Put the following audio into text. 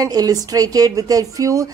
And illustrated with a few